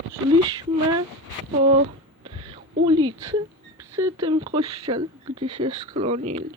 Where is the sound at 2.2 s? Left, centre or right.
Centre.